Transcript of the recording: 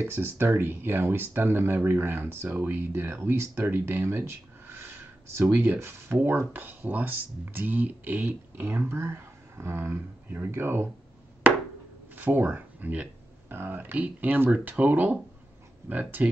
Is 30. Yeah, we stunned them every round, so we did at least 30 damage. So we get 4 plus D8 amber. Here we go. 4. We get 8 amber total. That takes